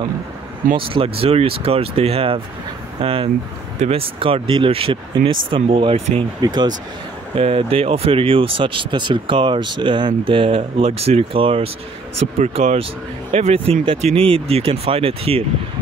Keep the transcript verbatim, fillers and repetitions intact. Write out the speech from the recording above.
Most luxurious cars they have, and the best car dealership in Istanbul, I think, because uh, they offer you such special cars and uh, luxury cars, super cars, everything that you need, you can find it here.